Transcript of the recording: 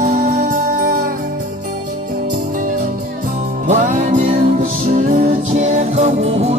外面的世界很无。